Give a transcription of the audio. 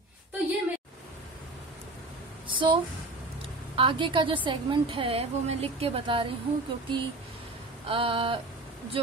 तो ये आगे का जो सेगमेंट है वो मैं लिख के बता रही हूँ, क्योंकि जो